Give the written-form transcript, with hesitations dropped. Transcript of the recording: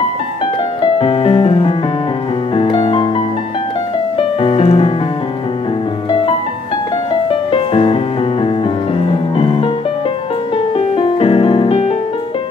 (no speech)